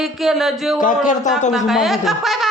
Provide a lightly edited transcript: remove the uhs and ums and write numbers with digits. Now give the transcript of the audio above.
केलं जीव काय करता तुम्ही टाकला काय? माझ्यासाठी? गप्प आहे.